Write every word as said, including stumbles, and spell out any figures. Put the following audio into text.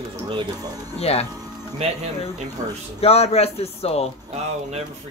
Was a really good fighter. Yeah. Met him in person. God rest his soul. I will never forget.